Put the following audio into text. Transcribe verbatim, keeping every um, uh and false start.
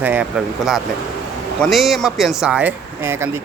แอร์ประวินโคราชเลย วันนี้มาเปลี่ยนสายแอร์กันดี